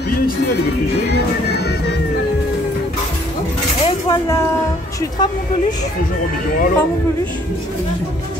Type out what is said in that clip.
Et voilà. Tu trapes mon peluche ? Prends mon peluche.